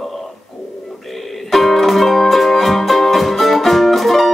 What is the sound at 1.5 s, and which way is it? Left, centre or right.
Music, centre.